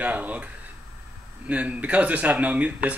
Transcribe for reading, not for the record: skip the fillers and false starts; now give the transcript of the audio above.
Dialogue. And because this has no